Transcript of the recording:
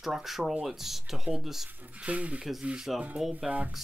Structural, it's to hold this thing because these bowlbacks